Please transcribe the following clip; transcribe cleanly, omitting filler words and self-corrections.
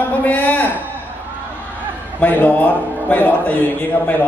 พ่อแม่ ไม่ร้อนไม่ร้อนแต่อยู่อย่างนี้ครับไม่ร้อน